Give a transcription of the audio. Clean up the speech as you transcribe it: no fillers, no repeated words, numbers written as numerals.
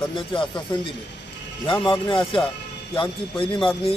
करण्याचे आश्वासन दिले. ह्या मागण्या अशा की आमची पहिली मागणी.